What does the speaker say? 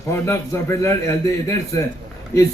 Parlak zaferler elde ederse.